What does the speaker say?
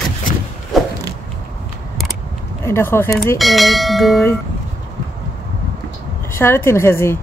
এটা কয় KG? 1, 2, 3.5 KG.